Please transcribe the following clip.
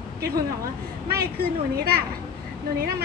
แกคงบอกว่าไม่คือหนูนิดอะหนูนิดอะ